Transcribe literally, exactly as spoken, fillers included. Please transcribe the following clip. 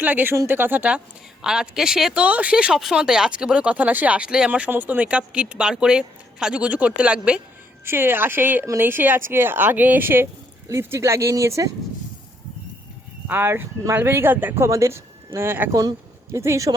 লাগে শুনতে কথাটা। আর আজকে সে তো সে সবসময়তেই, আজকে বলে কথা না, সে আসলেই আমার সমস্ত মেকআপ কিট বার করে সাজুগুজু করতে লাগবে। সে আসে মানে এসে আজকে আগে এসে লিপস্টিক লাগিয়ে নিয়েছে। আর মালবেরি গাছ দেখো আমাদের এখন যেহেতু এই সময়।